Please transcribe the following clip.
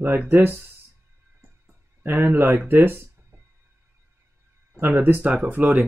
Like this and like this under this type of loading.